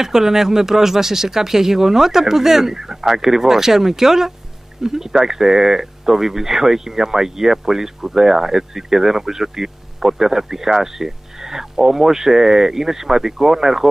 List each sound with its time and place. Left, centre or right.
0.0 s speech: centre